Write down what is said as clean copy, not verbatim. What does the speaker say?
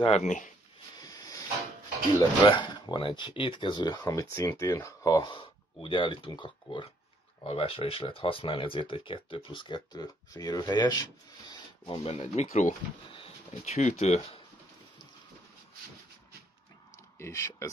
Zárni, illetve van egy étkező, amit szintén, ha úgy állítunk, akkor alvásra is lehet használni, ezért egy 2 plusz 2 férőhelyes. Van benne egy mikró, egy hűtő, és ez.